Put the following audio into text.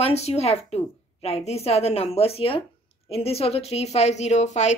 Once you have to write, these are the numbers here. In this also 3 5 0 5.